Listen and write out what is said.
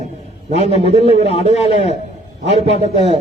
நாங்க முதல்ல ஒரு அடையாள ஆர்ப்பாட்டத்தை.